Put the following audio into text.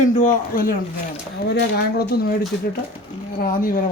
രൂപ വിലയുണ്ട്. അവരെ കായംകുളത്ത് നിന്ന് മേടിച്ചിട്ടിട്ട് റാന്നി വരെ.